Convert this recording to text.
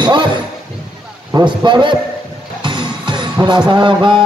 Up! Who's. Pinasa ngayon.